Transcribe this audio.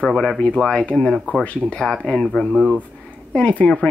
For whatever you'd like, and then of course you can tap and remove any fingerprint.